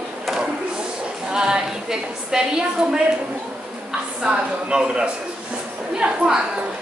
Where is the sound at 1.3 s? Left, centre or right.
Centre.